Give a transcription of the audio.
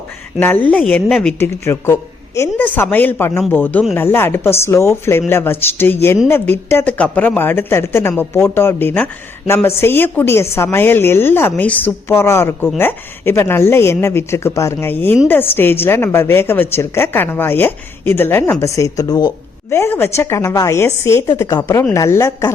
நல்ல எண்ணெய் விட்டுக்கிட்டு இருக்கும். எந்த சமையல் பண்ணும்போதும் நல்லா அடுப்பை ஸ்லோ ஃப்ளேமில் வச்சுட்டு எண்ணெய் விட்டதுக்கப்புறம் அடுத்தடுத்து நம்ம போட்டோம் அப்படின்னா நம்ம செய்யக்கூடிய சமையல் எல்லாமே சூப்பராக இருக்குங்க. இப்போ நல்ல எண்ணெய் விட்டுருக்கு பாருங்கள். இந்த ஸ்டேஜில் நம்ம வேக வச்சுருக்க கணவாயை இதில் நம்ம சேர்த்துடுவோம். வேக வச்ச கணவாயை சேர்த்ததுக்கு அப்புறம் நல்லா